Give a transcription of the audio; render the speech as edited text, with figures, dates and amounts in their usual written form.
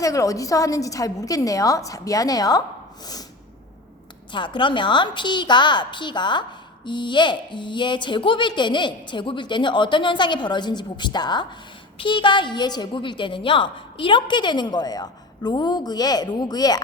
색을 어디서 하는지 잘 모르겠네요. 자, 미안해요. 자, 그러면 p가 2의 제곱일 때는 어떤 현상이 벌어지는지 봅시다. P가 2의 제곱일 때는요, 이렇게 되는 거예요. 로그에